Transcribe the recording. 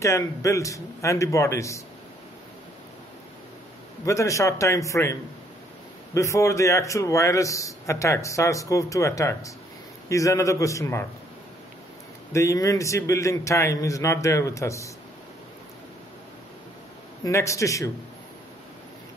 Can build antibodies within a short time frame before the actual virus attacks, SARS-CoV-2 attacks, is another question mark. The immunity building time is not there with us. Next issue.